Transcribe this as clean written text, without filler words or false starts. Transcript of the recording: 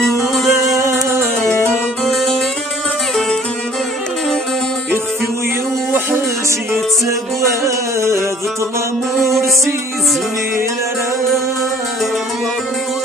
Ixef-iw yewḥec yettagad, ṭṭlam ur s-izmir ara.